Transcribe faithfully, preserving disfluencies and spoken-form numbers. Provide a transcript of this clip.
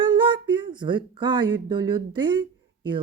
Чотирилапі звикають до людей.